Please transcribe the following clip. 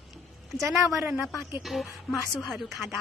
जनावर नपाकेको मासुहरू खाँदा।